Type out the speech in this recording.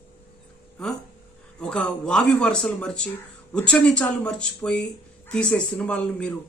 ఒక వావి వరుసలు మర్చి, ఉచ్చనీచాలు మర్చిపోయి తీసే సినిమాలను మీరు.